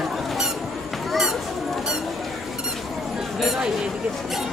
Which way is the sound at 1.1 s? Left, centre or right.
Centre.